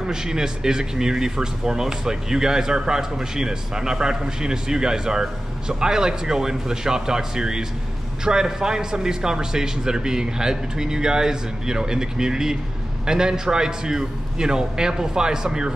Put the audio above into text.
Machinist is a community first and foremost. Like, you guys are Practical Machinists. I'm not Practical Machinist, you guys are. So I like to go in for the Shoptalk series, try to find some of these conversations that are being had between you guys and, you know, in the community, and then try to, you know, amplify some of your